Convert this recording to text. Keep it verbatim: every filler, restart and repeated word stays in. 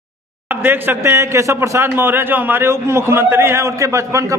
आप देख सकते हैं केशव प्रसाद मौर्य जो हमारे उप मुख्यमंत्री हैं, उनके बचपन का।